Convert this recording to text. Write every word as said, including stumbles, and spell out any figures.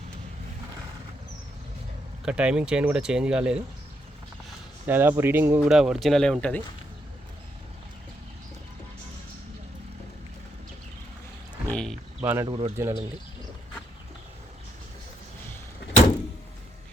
ఇంకా timing chain కూడా change కాలేదు. దాదాపు రీడింగ్ కూడా ఒరిజినలే ఉంటుంది. ఈ బానట్ కూడా ఒరిజినల్ ఉంది.